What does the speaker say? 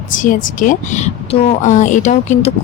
আজকে। তো এটাও কিন্তু।